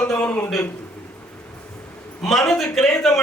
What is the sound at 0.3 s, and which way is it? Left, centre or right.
Speech, left.